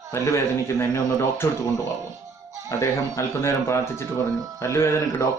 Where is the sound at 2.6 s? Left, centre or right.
Left.